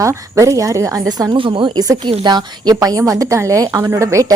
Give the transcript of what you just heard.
வேற யாரு, அந்த சண்முகமும் இசக்கியும் தான். என் பையன் வந்துட்டாலே அவனோட வேட்டை.